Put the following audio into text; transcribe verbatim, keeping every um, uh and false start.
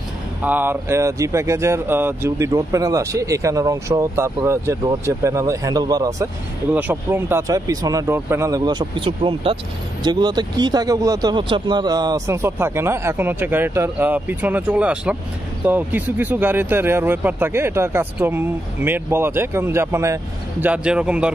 আর জি প্যাকেজের যদি ডোর প্যানেল আসে, এখানের অংশ, তারপরে যে ডোর যে প্যানেল হ্যান্ডেল বার আছে, এগুলো সব ক্রোম টাচ হয়। পিছনের ডোর প্যানেল এগুলো সব কিছু ক্রোম টাচ। যেগুলোতে কি থাকে ওগুলোতে হচ্ছে আপনার সেন্সর থাকে না। এখন হচ্ছে গাড়িটার পিছনে চলে আসলাম। তো কিছু কিছু গাড়িতে রেয়ার ওয়াইপার থাকে, এটা কাস্টম মেড বলা যায়, কারণ জাপানে যার যেরকম দরকার।